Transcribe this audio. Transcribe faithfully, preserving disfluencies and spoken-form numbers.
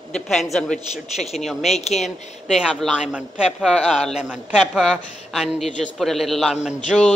Depends on which chicken you're making. They have lime and pepper, uh, lemon pepper, and you just put a little lemon juice.